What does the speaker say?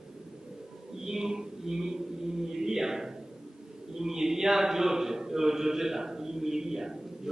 Imiria Georgeta. Imiria.